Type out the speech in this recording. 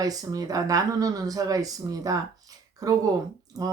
있습니다. 나누는 은사가 있습니다. 그리고